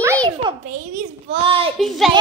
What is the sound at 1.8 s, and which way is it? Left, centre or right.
Speech, centre.